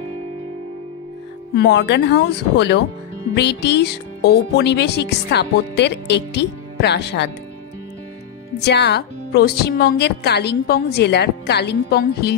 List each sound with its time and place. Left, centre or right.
1.5 s speech: left
8.6 s speech: left